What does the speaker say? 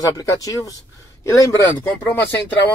Aplicativos. E lembrando, comprou uma central.